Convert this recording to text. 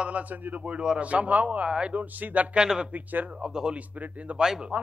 அதெல்லாம் செஞ்சுட்டு போயிடுவார் அப்படின்னு. Somehow I don't see that kind of a picture of the Holy Spirit in the Bible.